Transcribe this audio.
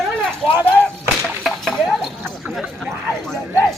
போடா. ஏழை.